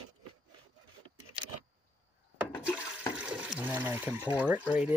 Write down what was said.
And then I can pour it right